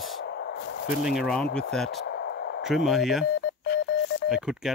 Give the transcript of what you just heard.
Fiddling around with that trimmer here, I could get